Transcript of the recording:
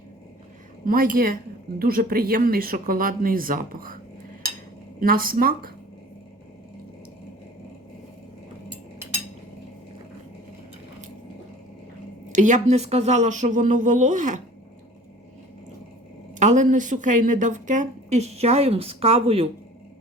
Має дуже приємний шоколадний запах. На смак я б не сказала, що воно вологе, але не сухе й не давке, і з чаєм, з кавою.